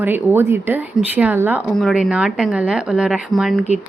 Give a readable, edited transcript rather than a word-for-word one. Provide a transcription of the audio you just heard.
முறை ஓதிட்டு இன்ஷா அல்லாஹ் உங்களுடைய நாட்டங்களை வல்ல ரஹ்மான் கிட்ட.